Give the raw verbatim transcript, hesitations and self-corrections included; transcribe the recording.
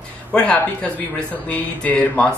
We're happy because we recently did Monster.